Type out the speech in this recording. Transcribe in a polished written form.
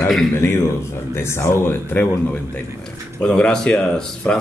Bienvenidos al desahogo de Trébol 99. Bueno, gracias, Fran.